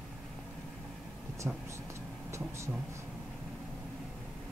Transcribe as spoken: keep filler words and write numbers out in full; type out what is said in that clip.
The tops, the tops off.